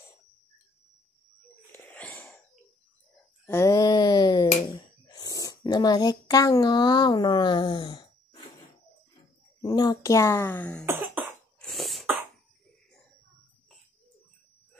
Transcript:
No mas thiaj kaj os no. Noj kiag.